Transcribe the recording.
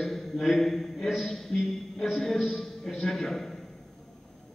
Like SPSS, etc.